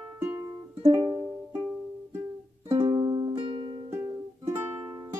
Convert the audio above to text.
(no speech)